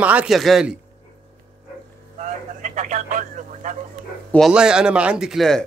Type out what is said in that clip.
معاك يا غالي. والله أنا ما عندي كلاب.